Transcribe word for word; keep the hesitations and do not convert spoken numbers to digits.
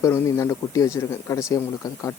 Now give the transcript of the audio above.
வந்து இந்தாண்ட கொட்டி வச்சுருக்கேன். கடைசியாக உங்களுக்கு அதை காட்டு.